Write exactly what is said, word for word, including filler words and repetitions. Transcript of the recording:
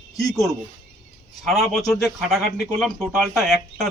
কি করব? সারা বছর যে খাটাখাটনি করলাম, টোটালটা একটা।